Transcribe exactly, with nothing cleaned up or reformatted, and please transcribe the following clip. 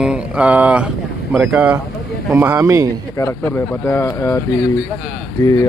Uh, mereka memahami karakter daripada uh, di di.